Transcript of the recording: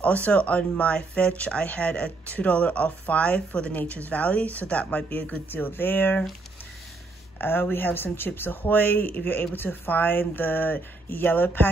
Also on MyFetch, I had a $2 off 5 for the Nature's Valley, so that might be a good deal there. We have some Chips Ahoy. If you're able to find the yellow pack.